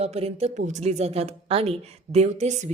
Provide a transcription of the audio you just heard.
पर्यंत पोहोचली जातात आणि देव ते.